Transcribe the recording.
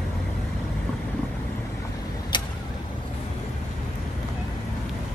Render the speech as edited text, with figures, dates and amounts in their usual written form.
(no speech)